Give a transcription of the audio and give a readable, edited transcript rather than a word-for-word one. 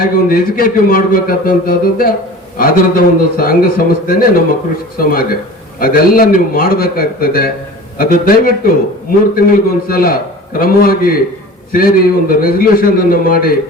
ಒಂದು ಎಜುಕೇಟಿವ್ ಮಾಡ್ಬೇಕಂತದ್ದು ಅದರದ ಒಂದು ಅಂಗ ಸಂಸ್ಥೆನೇ ನಮ್ಮ ಕೃಷಿಕ ಸಮಾಜ. ಅದೆಲ್ಲ ನೀವು ಮಾಡ್ಬೇಕಾಗ್ತದೆ. ಅದು ದಯವಿಟ್ಟು 3 ತಿಂಗಳಿಗೊಂದ್ಸಲ ಕ್ರಮವಾಗಿ ಸೇರಿ ಒಂದು ರೆಸಲ್ಯೂಷನ್ ಅನ್ನು ಮಾಡಿ.